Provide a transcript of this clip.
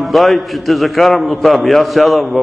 Дай, че те закарам до там. И аз сядам в